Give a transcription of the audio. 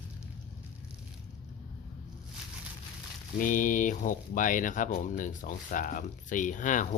มี 6 ใบนะครับผม 1 2 3 4 5